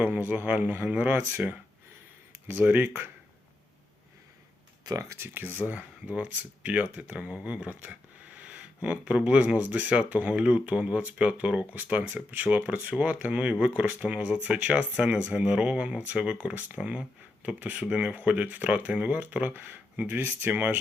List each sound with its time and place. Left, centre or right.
0.0 s speech: right
4.9 s speech: right
5.2 s speech: right